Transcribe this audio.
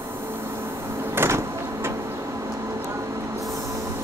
(no speech)